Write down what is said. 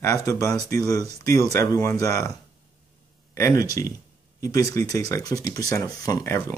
After Bondsteel steals everyone's energy, he basically takes like 50% from everyone.